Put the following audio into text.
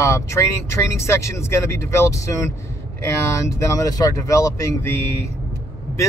Training section is going to be developed soon, and then I'm going to start developing the